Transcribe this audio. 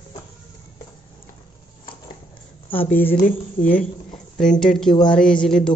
आप इजीली ये printed QR है, इजीली दो।